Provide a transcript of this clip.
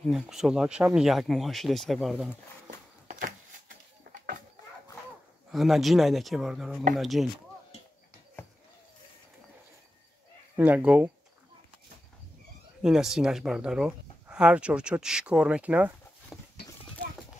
Ина гусолакшам як моҳа шидесай, бародаро. Ғнаҷин айдаке, бародаро, ғнаҷин. Ина гов, ина синаш, бародаро. Ҳар чорчо чӣ кор мекуна?